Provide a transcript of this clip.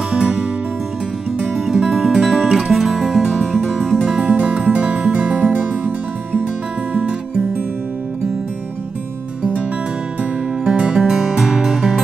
(no speech)